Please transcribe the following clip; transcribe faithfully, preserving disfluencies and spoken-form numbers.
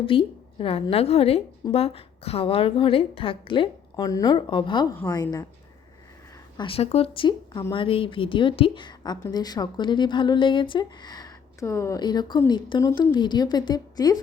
রান্নাঘরে বা খাওয়ার ঘরে থাকলে অন্নর অভাব হয় না। আশা করছি আমার এই ভিডিওটি আপনাদের সকলেরই ভালো লেগেছে। তো এরকম নিত্য নতুন ভিডিও পেতে প্লিজ।